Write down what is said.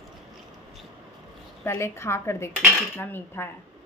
पहले खा कर देखती हूँ कितना मीठा है।